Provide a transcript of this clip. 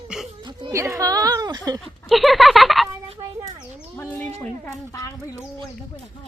ผิดห้อง จะไปไหน มันริมเหมือนกันตาก็ไม่รู้เว้ยนึกว่าจะเข้า